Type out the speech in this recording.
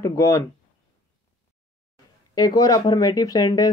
Gone. एक और affirmative sentence.